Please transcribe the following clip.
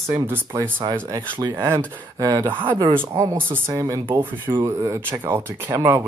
Same display size actually, and the hardware is almost the same in both if you check out the camera.